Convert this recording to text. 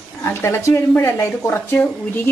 തിളച്ച് വരുമ്പോഴല്ല, ഇത് കുറച്ച് ഉരുകി.